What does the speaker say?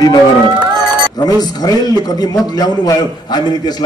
नगरौँ। रमेश खरेलले कति मत ल्याउनु भयो, हामीले त्यसलाई।